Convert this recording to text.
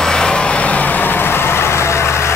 (no speech)